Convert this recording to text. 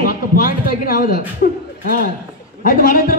ఒక్క పాయింట్ తగ్గిన అవదు. అయితే మన ఇద్దరు.